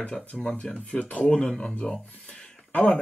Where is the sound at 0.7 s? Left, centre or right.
Left.